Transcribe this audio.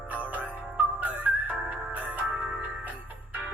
Alright.